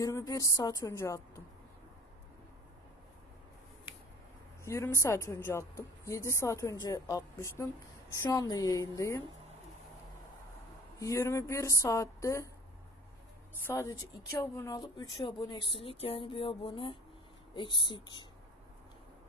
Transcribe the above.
21 saat önce attım. 20 saat önce attım. 7 saat önce atmıştım. Şu anda yayındayım. 21 saatte sadece 2 abone alıp 3 abone eksiklik, yani bir abone eksik.